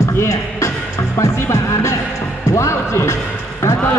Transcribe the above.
Yeah. Спасибо, Анет. Лаути. Какой